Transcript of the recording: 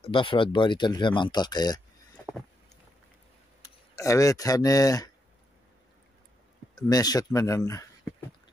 Befret barî li vê menteqeyê. Ew ê tenê mêşet min in.